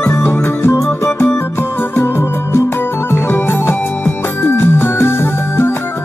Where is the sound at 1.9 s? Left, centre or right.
Left.